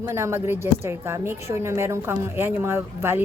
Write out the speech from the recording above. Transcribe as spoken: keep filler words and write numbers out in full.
Mo na mag-register ka. Make sure na meron kang, ayan, yung mga valid.